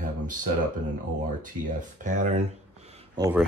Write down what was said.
Have them set up in an ORTF pattern. Over.